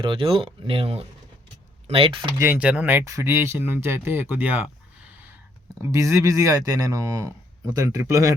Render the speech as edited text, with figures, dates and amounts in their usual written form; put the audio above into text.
ఈరోజు నేను night fit చేయించాను. నైట్ ఫిట్ చేసిన నుంచి అయితే కొద్దిగా బిజీ బిజీగా అయితే నేను మొత్తం ట్రిప్లో.